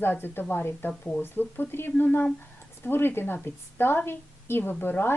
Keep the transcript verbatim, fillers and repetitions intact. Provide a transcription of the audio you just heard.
Товарів та послуг потрібну нам, створити на підставі і вибираємо.